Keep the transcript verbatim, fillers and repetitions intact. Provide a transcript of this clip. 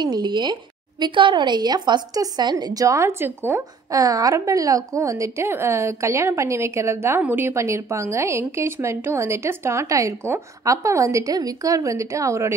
லேயே விகாரோடைய first Sun ஜார்ஜுக்கும் அரபெல்லாவுக்கும் வந்துட்டு கல்யாணம் பண்ணி வைக்கிறது தான் முடிவு பண்ணியிருப்பாங்க. என்கேஜ்மெண்ட்டும் வந்துட்டு ஸ்டார்ட் ஆகிருக்கும். அப்போ வந்துட்டு விகார் வந்துட்டு அவருடைய